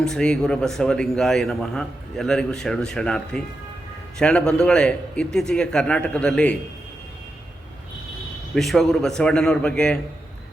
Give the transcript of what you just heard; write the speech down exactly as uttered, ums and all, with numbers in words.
ಶ್ರೀ ಗುರು ಬಸವಲಿಂಗಾಯ ನಮಃ. ಎಲ್ಲರಿಗೂ ಶರಣು ಶರಣಾರ್ಥಿ. ಶರಣ ಬಂಧುಗಳೇ, ಇತ್ತೀಚೆಗೆ ಕರ್ನಾಟಕದಲ್ಲಿ ವಿಶ್ವಗುರು ಬಸವಣ್ಣನವ್ರ ಬಗ್ಗೆ.